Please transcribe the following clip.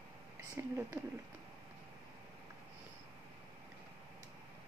Kasi luto-luto.